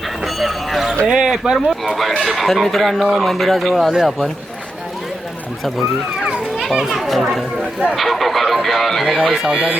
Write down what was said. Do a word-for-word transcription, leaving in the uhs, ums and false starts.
ए परमो. तर मित्रांनो, मंदिराजवळ आलोय आपण. आमचा बघू, पाहू शकता इथं. फोटो काढून घ्या. आता काही सावधान.